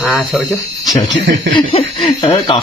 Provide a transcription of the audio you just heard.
Sổ chứ. Kâo.